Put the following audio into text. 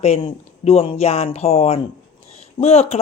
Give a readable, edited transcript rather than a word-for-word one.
เป็นดวงญาณพร เมื่อใค